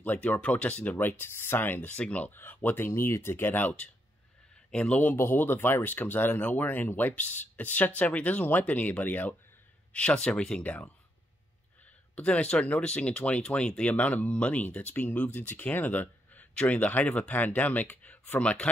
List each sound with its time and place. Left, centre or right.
0.0 s speech: left
2.3 s speech: left
2.9 s speech: left
4.6 s speech: centre
5.1 s speech: left; by 10.6 s centre
10.6 s speech: left
12.2 s speech: centre